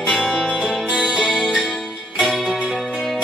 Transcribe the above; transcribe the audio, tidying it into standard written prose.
(no speech)